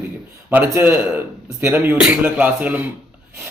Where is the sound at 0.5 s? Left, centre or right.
Right.